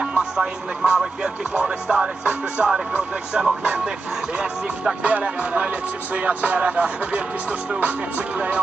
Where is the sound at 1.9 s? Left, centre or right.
Right.